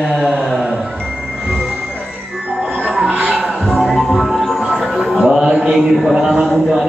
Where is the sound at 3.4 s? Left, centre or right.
Centre.